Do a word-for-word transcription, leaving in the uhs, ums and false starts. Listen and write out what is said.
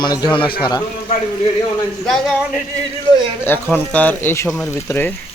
মানে ঝর্ণা ছাড়া। এখনকার এই সময়ের ভিতরে।